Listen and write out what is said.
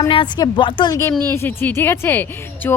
সামনে আজকে বোতল গেম নিয়ে এসেছি, ঠিক আছে? চোখ।